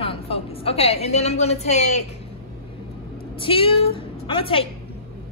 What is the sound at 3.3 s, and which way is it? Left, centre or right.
A woman's voice, left.